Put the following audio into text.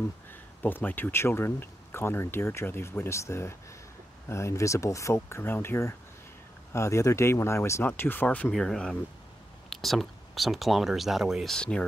Both my two children, Connor and Deirdre, they've witnessed the invisible folk around here. The other day when I was not too far from here, some kilometers that away, near